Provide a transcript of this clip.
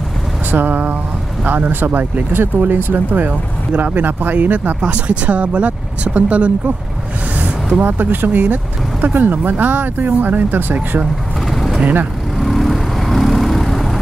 Sa ano na sa bike lane. Kasi 2 lanes lang to eh. Oh. Grabe, napakainit, napakasakit sa balat, sa pantalon ko. Tumatagos yung init. Tagal naman. Ah, ito yung ano, intersection. Ayan na.